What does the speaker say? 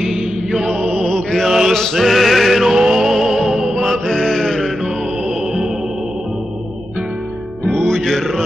Niño que al seno materno huye.